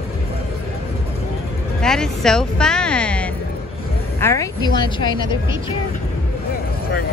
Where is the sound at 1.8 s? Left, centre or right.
Centre.